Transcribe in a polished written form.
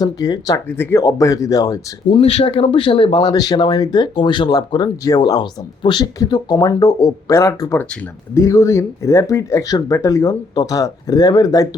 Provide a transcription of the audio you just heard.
আহসানকে চাকরি থেকে অব্যাহতি দেওয়া হয়েছে। 1991 সালে বাংলাদেশ সেনাবাহিনীতে কমিশন লাভ করেন জিয়াউল আহসান। প্রশিক্ষিত কমান্ডো ও প্যারাট্রুপার ছিলেন। দীর্ঘদিন rapid action battalion তথা র্যাবের দায়িত্ব